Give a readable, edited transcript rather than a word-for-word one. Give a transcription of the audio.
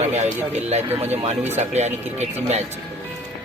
आम्ही आयोजित केलेला आहे, तो म्हणजे मानवी साखळी आणि क्रिकेटची मॅच.